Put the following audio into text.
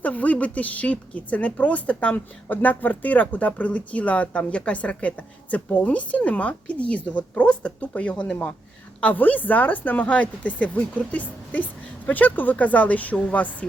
Вибиті шибки, це не просто там одна квартира, куди прилетіла там якась ракета. Це повністю нема під'їзду, от просто тупо його нема. А ви зараз намагаєтеся викрутитись. Спочатку ви казали, що у вас всі